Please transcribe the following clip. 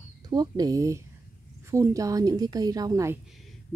Thuốc để phun cho những cái cây rau này.